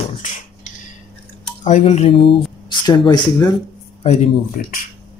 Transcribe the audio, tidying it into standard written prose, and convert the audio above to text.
I will remove standby signal. I removed it.